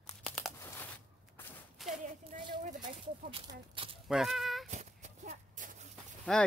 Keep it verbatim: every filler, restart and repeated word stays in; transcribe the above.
Daddy, I think I know where the bicycle pumps are. Where? Yeah. Hey.